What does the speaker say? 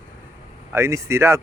അതിന് സ്ഥിരം.